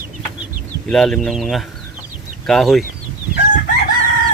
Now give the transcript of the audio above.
Ilalim ng mga kahoy.